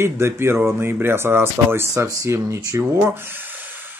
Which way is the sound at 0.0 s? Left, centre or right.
Right.